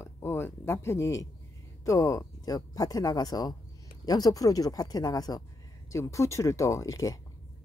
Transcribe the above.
남편이 또 밭에 나가서 염소 풀어주러 밭에 나가서 지금 부추를 또 이렇게.